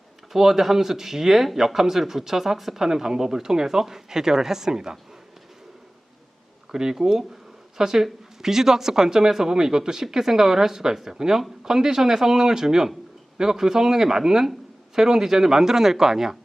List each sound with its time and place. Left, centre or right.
0.3 s speech: centre
6.7 s speech: right